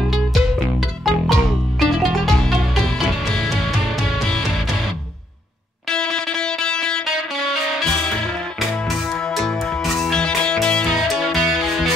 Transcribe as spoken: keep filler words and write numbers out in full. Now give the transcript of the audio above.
(no speech)